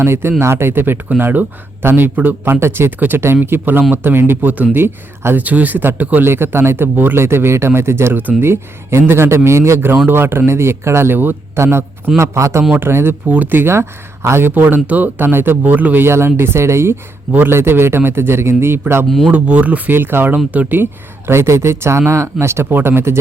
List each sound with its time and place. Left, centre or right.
0.0 s speech: right
19.0 s speech: centre
19.3 s speech: centre
21.2 s speech: right